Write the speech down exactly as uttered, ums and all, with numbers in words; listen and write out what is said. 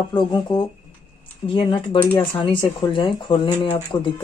आप लोगों को ये नट बड़ी आसानी से खुल जाए, खोलने में आपको दिक्कत।